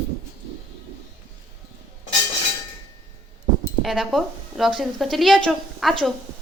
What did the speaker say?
এ দেখো রক্সি দুধ খাচ্ছে, নিয়ে আছো আছো।